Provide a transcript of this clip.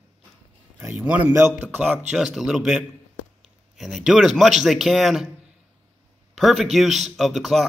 Now you want to milk the clock just a little bit, and they do it as much as they can. Perfect use of the clock.